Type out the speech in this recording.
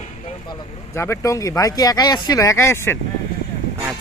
যাবে টঙ্গি। ভাই কি একাই আসছিল? একাই আসছেন? আচ্ছা।